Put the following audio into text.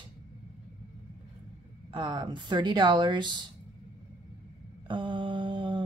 $30.